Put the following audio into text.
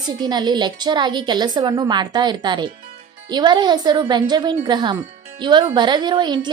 ಯೂನಿವರ್ಸಿಟಿನಲ್ಲಿ lecture ಆಗಿ ಕೆಲಸವನ್ನು ಮಾಡ್ತಾ ಇರ್ತಾರೆ. ಇವರ ಹೆಸರು ಬೆಂಜಮಿನ್ ಗ್ರಹಂ. ಇವರು ಬರೆದಿರುವ.